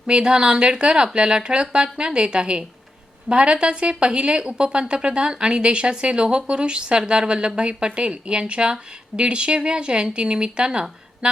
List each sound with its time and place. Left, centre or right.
0.1 s a woman's voice: right